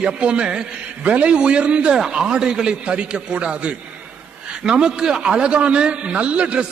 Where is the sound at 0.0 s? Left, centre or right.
Right.